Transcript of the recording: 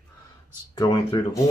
It's going through the